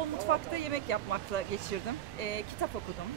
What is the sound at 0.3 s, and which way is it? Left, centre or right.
Speech, left.